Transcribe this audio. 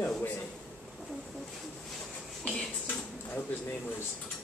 No way. Yes. I hope his name was.